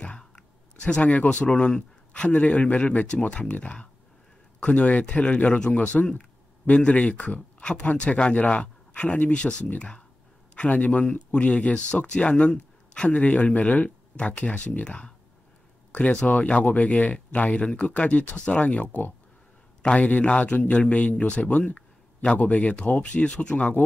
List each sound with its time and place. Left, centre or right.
0.7 s a man's voice: left
3.1 s speech: left
6.1 s a sound: left
6.8 s a man's voice: left
10.5 s a sound: left
11.0 s speech: left
14.9 s speech: left
20.0 s speech: left
23.1 s speech: left